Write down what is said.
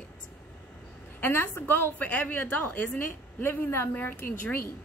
And that's the goal for every adult, isn't it? Living the American dream.